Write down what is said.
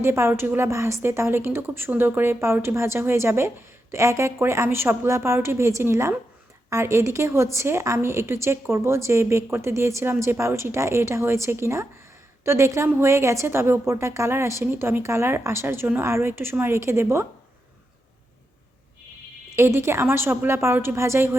দিয়ে পাউরুটিগুলো ভাজতে, তাহলে কিন্তু খুব সুন্দর করে পাউরুটি ভাজা হয়ে যাবে। তো এক এক করে আমি সবগুলা পাউরুটি ভেজে নিলাম। আর এদিকে হচ্ছে আমি একটু চেক করব যে বেক করতে দিয়েছিলাম যে পাউরুটিটা, এটা হয়েছে কিনা। তো দেখলাম হয়ে গেছে, তবে ওপরটা কালার আসেনি। তো আমি কালার আসার জন্য আরও একটু সময় রেখে দেব। এদিকে আমার সবগুলা পাউরুটি ভাজাই হয়ে